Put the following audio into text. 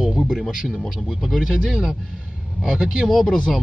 О выборе машины можно будет поговорить отдельно. А каким образом